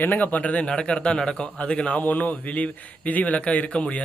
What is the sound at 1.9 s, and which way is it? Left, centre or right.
A man's voice, left.